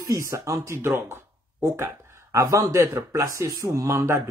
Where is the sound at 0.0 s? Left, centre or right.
Right.